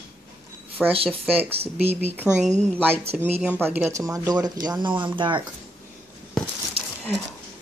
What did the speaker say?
Fresh Effects BB Cream, light to medium. Probably get that to my daughter because y'all know I'm dark.